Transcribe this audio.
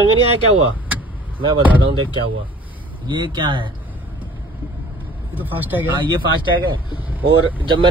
नहीं आया क्या हुआ, मैं बताता हूँ। देख क्या हुआ, ये क्या है, ये तो फास्टैग है। हाँ ये फास्टैग है। और जब मैं